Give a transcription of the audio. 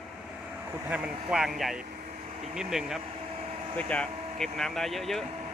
ขุดให้มันกว้างใหญ่ อีกนิดหนึ่งครับ เพื่อจะเก็บน้ำได้เยอะๆ